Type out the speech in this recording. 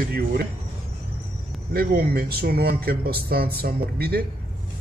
Le gomme sono anche abbastanza morbide.